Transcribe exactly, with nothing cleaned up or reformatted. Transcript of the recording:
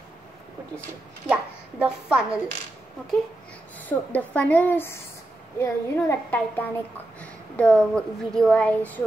What do you say? Yeah, the funnel. Okay, so the funnel is, uh, you know that Titanic, the video I showed.